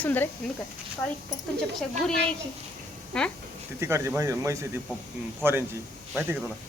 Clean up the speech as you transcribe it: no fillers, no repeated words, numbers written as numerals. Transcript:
सुंदर आहे मी काय काळी काय तुमच्यापेक्षा गुरी आहे की. हा. ती तिकडची बाहेर म्हैस आहे ती फॉरेनची, माहिती आहे का तुला?